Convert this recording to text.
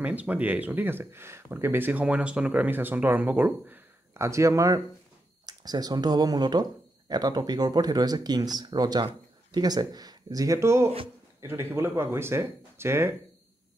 Mains মই দি আহিছোঁ, ঠিক আছে। গতিকে বেছি সময় নষ্ট নকৰি আমি ছেশ্যনটো আৰম্ভ কৰোঁ। আজি আমাৰ ছেশ্যনটো হ'ব মূলতঃ এটা টপিকৰ ওপৰত, সেইটো হৈছে কিংছ, ৰজা, ঠিক আছে। যিহেতু এইটো দেখিবলৈ পোৱা গৈছে যে